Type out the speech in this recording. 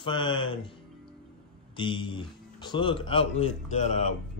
Find the plug outlet that I